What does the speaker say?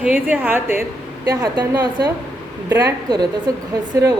हे जे हात आहेत त्या हातांना असं ड्रॅग करत, असं घसरवत.